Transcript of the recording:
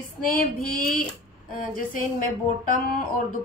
इसने भी जैसे इनमें बॉटम और।